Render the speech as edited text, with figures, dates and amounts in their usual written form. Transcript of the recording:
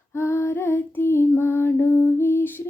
Aarti ಮಾಡುವಿ. Shri.